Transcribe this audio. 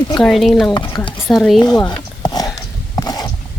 Karneng langka, sariwa.